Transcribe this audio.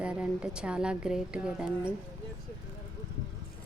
అంటే చాలా గ్రేట్ కదండి.